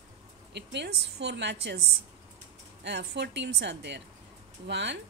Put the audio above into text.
It means 4 matches, 4 teams are there. 1,